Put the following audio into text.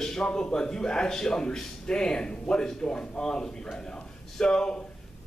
Struggle, but you actually understand what is going on with me right now. So.